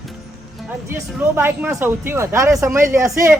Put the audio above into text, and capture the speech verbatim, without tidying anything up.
અને જે સ્લો બાઇકમાં સૌથી વધારે સમય લેશે.